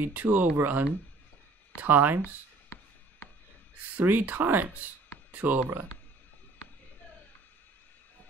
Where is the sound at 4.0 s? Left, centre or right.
Right.